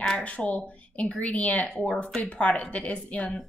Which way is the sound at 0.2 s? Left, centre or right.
Left.